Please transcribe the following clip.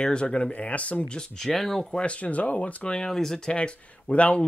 Are going to ask some just general questions. Oh, what's going on with these attacks? Without